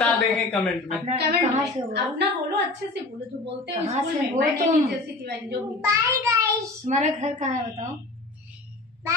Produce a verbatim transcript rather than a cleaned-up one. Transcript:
बता देंगे कमेंट में। कमेंट अपना कहाँ में से हो? अपना बोलो, अच्छे से बोलो जो बोलते हो स्कूल कहाँ से में। My name हो तुम? is Jessie Tiwari, जो भी। Bye guys. तुम्हारा घर कहाँ है बताओ?